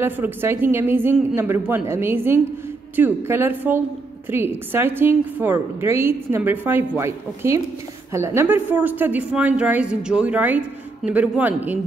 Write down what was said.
Colorful, exciting, amazing. Number 1 amazing, 2 colorful, 3 exciting, 4 great, number 5 white. Okay, هلا number 4 study, find, rise, enjoy, write. Number 1.